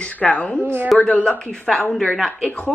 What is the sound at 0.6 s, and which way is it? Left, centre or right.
Speech, right.